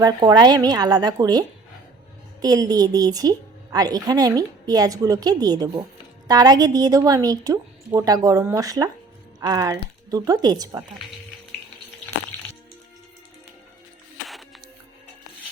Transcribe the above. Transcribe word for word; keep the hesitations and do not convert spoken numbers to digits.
এবার কড়াই আমি আলাদা করে তেল দিয়ে দিয়েছি, আর এখানে আমি পেঁয়াজগুলোকে দিয়ে দেবো। তার আগে দিয়ে দেবো আমি একটু গোটা গরম মশলা আর দুটো তেজপাতা।